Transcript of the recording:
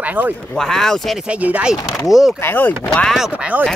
Bạn ơi, wow, xe này xe gì đây? Wow các bạn ơi, wow các bạn ơi.